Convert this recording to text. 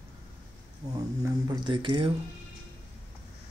One number they gave.